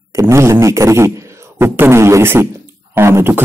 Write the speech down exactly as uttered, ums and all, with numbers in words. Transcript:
నీళ్లన్నీ కరిగి ఉప్పెనే ఎగిసి ఆమె దుఃఖ.